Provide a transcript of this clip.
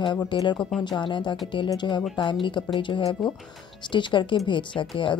है वो टेलर को पहुंचाना है ताकि टेलर जो है वो टाइमली कपड़े जो है वो स्टिच करके भेज सके।